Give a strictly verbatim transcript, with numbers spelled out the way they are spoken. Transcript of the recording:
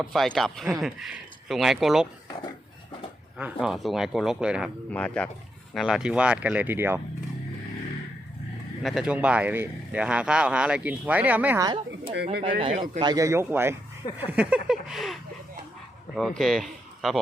รถไฟกลับ สุไหงโกลก อ๋อสุไหงโกลกเลยนะครับ มาจากนราธิวาสกันเลยทีเดียว น่าจะช่วงบ่ายอะพี่ เดี๋ยวหาข้าวหาอะไรกินไหวเนี่ยไม่หายหรอก ไม่ไปไหนหรอกใครจะยกไหว โอเค